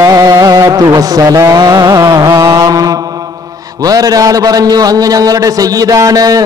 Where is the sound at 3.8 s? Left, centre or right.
Right.